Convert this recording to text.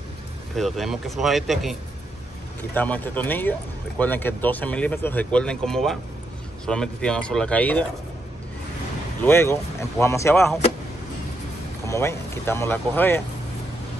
Pero tenemos que aflojar este aquí. Quitamos este tornillo. Recuerden que es 12 milímetros. Recuerden cómo va. Solamente tiene una sola caída. Luego empujamos hacia abajo. Como ven, quitamos la correa.